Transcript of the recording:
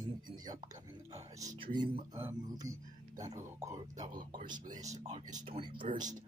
In the upcoming Stream movie that will of course release August 21st.